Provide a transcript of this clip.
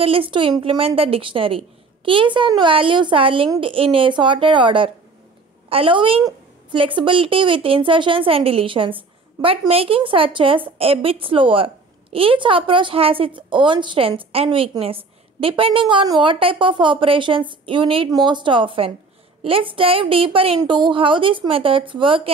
List to implement the dictionary. Keys and values are linked in a sorted order, allowing flexibility with insertions and deletions, but making searches a bit slower. Each approach has its own strengths and weakness, depending on what type of operations you need most often. Let's dive deeper into how these methods work.